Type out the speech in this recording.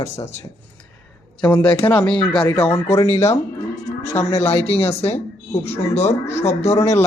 আছে। যেমন দেখেন, আমি গাড়িটা অন করে নিলাম, সামনে লাইটিং আছে খুব সুন্দর, সব ধরনের।